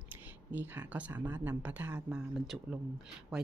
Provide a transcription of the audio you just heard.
นี่ค่ะก็สามารถนำพระธาตุมาบรรจุลงไว้